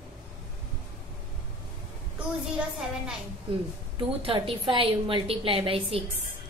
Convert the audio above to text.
2079. 235 multiply by 6.